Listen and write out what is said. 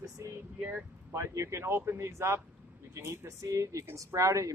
The seed here, but you can open these up, you can eat the seed, you can sprout it.